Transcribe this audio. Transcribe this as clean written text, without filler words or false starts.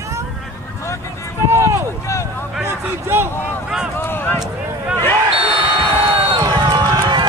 Go! Go, team, go!